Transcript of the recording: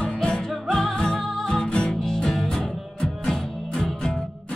Get your rocking chair.